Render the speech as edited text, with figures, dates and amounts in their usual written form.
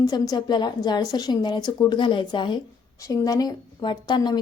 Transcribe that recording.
चमचे आपल्याला जाडसर शेंगदाण्याचं कूट घालायचं आहे. शेंगदाणे वाटताना मी.